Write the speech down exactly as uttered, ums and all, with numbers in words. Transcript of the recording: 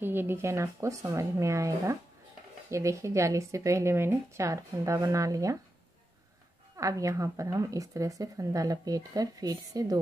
ये डिजाइन आपको समझ में आएगा। ये देखिए जाली से पहले मैंने चार फंदा बना लिया। अब यहाँ पर हम इस तरह से फंदा लपेट कर फिर से दो।